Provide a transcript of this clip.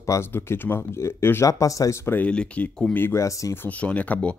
Paz do que de uma. Eu já passar isso pra ele que comigo é assim, funciona e acabou.